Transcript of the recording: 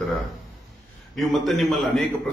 ನೀವು ಮತ್ತೆ ನಿಮ್ಮಲ್ಲಿ ಅನೇಕ.